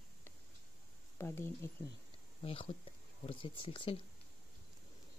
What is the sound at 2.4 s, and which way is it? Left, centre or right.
Speech, left.